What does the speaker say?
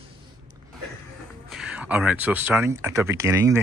All right, so starting at the beginning, they